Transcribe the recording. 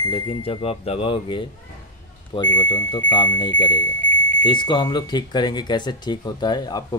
लेकिन जब आप दबाओगे पॉज बटन तो काम नहीं करेगा। तो इसको हम लोग ठीक करेंगे, कैसे ठीक होता है आपको।